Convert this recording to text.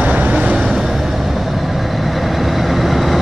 (no speech)